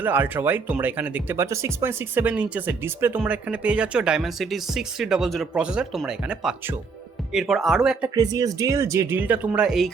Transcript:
Ultra wide তোমরা এখানে দেখতে পাচ্ছ। 6.67 ইঞ্চেসের ডিসপ্লে তোমরা এখানে পেয়ে যাচ্ছ। ডাইমেনসিটি 6300 প্রসেসর তোমরা এখানে পাচ্ছ। এরপর আরও একটা ক্রেজিয়েস্ট ডিল, যে ডিলটা তোমরা এই